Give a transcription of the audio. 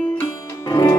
(no speech)